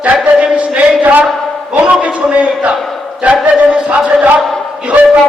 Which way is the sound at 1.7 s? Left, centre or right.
Right.